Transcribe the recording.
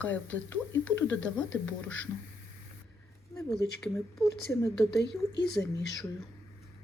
Вмикаю плиту і буду додавати борошно. Невеличкими порціями додаю і замішую.